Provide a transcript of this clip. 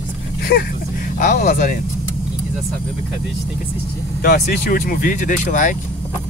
Ah, ô Lazarento. Quem quiser saber do Kadett tem que assistir. Então assiste o último vídeo, deixa o like.